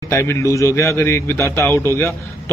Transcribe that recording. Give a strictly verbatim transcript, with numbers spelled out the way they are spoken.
Timing loose हो गया, अगर एक भी दाता आउट हो गया तो।